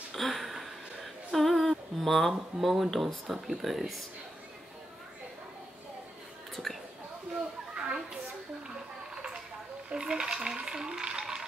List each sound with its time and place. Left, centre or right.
0.1 s a sound: centre
2.6 s speech: centre
6.5 s whispering: centre
7.3 s children playing: centre
9.1 s a sound: centre
9.8 s speech: centre